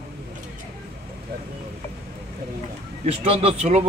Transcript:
ಇಷ್ಟೊಂದು ಸುಲಭ.